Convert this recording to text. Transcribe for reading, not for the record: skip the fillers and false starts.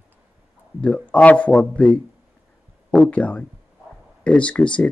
de A fois B au carré. Est-ce que c'est